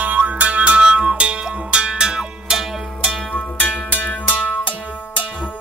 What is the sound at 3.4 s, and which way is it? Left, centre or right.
Music, left.